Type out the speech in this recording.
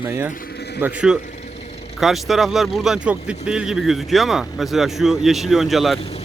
Ben ya. Bak şu karşı taraflar buradan çok dik değil gibi gözüküyor ama mesela şu yeşil yoncalar.